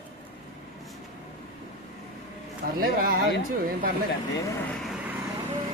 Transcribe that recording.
పర్లేదు రా, ఉంచు, ఏం పర్లేదు.